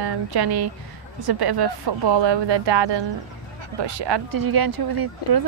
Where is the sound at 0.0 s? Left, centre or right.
Right.